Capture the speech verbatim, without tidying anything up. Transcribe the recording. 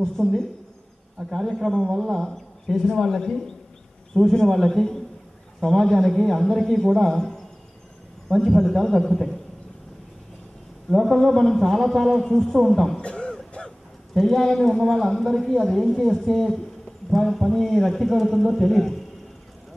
వస్తుంది. ఆ కార్యక్రమం వల్ల చేసిన వాళ్ళకి, చూసిన వాళ్ళకి, సమాజానికి అందరికీ కూడా మంచి ఫలితాలు దక్కుతాయి. లోకంలో మనం చాలా చాలా చూస్తూ ఉంటాం. చెయ్యాలని ఉన్న వాళ్ళందరికీ అది ఏం చేస్తే ప- పని రక్తి కడుతుందో తెలియదు.